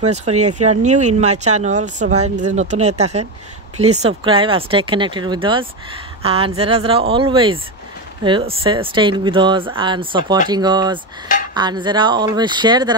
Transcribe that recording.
Request করি, if you are new in my channel, সবাই যদি নতুন হয়ে থাকেন, please subscribe and stay connected with us. And যারা যারা always staying with us and supporting us, and যারা অলওয়েজ শেয়ার।